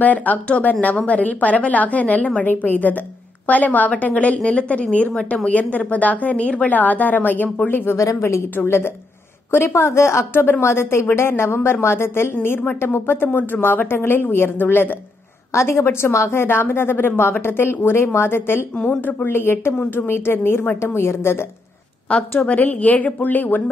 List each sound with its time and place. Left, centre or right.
0.0 s a woman's voice: left
7.7 s a woman's voice: left
8.0 s a woman's voice: left
8.6 s a woman's voice: left
10.3 s a woman's voice: left
10.6 s a woman's voice: left
12.4 s a woman's voice: left
15.5 s a woman's voice: left
16.3 s a woman's voice: left
22.1 s speech: left
22.5 s a woman's voice: left